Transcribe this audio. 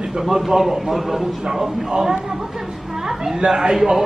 انت مال بابا، مال بابا مش تعرفني؟ أنا أبوك مش هتعرفي؟ لا أيوه.